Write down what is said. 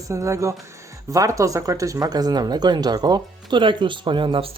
Lego, warto zakończyć magazynem LEGO Ninjago, który, jak już wspomniałem na